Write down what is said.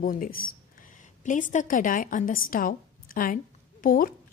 Bundis. Place the kadai on the stove and pour